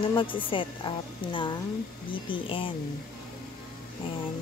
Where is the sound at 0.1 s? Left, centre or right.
Centre.